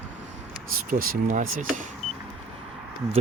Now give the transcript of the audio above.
117.